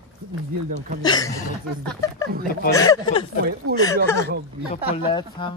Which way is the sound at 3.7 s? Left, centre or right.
Right.